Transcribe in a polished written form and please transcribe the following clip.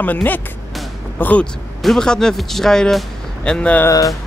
Mijn nek. Maar goed, Ruben gaat nu eventjes rijden. En